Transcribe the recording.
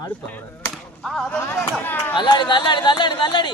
നല്ലടി നല്ലടി നല്ലടി നല്ലടി.